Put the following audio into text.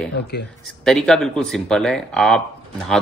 Okay. तरीका बिल्कुल simple है, आप नहा।